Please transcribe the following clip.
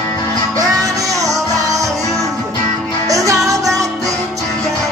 And the old values. It's got a backbeat.